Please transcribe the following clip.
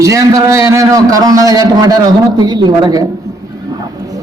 ವಿಜಯೇಂದ್ರ ಏನೇನೋ ಕರೋನಾದಾಗ ಎಟ್ಟು ಮಾಡ್ಯಾರ, ಅದನ್ನು ತೆಗಿಲಿ ಹೊರಗೆ.